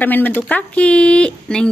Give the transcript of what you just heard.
Permen bentuk kaki. Neng.